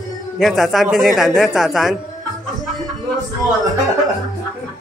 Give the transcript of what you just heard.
Neocha chan pen jeng tan, neocha chan. No small.